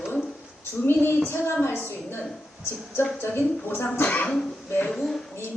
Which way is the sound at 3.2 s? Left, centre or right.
Left.